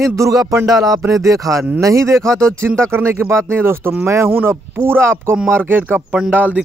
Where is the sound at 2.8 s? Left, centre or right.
Right.